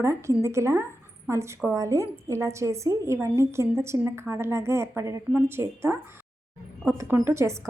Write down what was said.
కూడా కిందకి ఇలా మలుచుకోవాలి. ఇలా చేసి ఇవన్నీ కింద చిన్న కాడలాగా ఏర్పడేటట్టు మన చేతితో ఒత్తుకుంటూ చేసుకోవాలి.